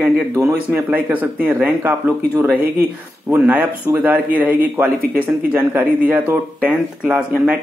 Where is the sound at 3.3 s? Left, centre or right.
Centre.